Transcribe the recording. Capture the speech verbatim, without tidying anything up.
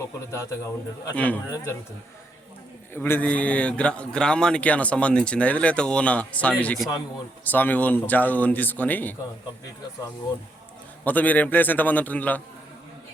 ఒకరు దాతగా ఉండడు, అట్లా ఉండడం జరుగుతుంది. ఇప్పుడు ఇది గ్రా గ్రామానికి ఏమైనా సంబంధించిందా ఇది, లేకపోతే ఓనా స్వామీజీకి? స్వామి ఓన్. స్వామి ఓన్ జాగా ఓన్ తీసుకొని. కంప్లీట్గా స్వామి ఓన్. మొత్తం మీరు ఎంప్లాయీస్ ఎంతమంది ఉంటారు ఇందులో?